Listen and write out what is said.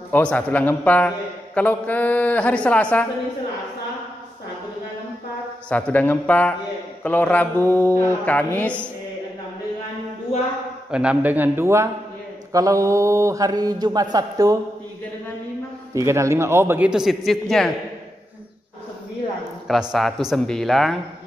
Oh, 1 dengan 4. Iya. Kalau ke hari Selasa? Senin Selasa, 1 dengan 4. 1 dengan 4. Iya. Kalau Rabu, Kamis? 6 dengan 2. 6 dengan 2. Iya. Kalau hari Jumat, Sabtu? 3 dengan 5. 3 dan 5. Oh, begitu sit-sitnya. Iya. 9. Kelas 1 9.